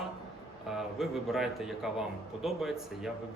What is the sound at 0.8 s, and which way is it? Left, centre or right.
A man's voice, centre.